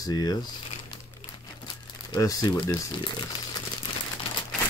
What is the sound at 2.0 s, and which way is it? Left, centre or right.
Speech, centre.